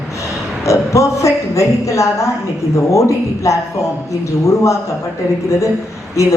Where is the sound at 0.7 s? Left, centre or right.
Left.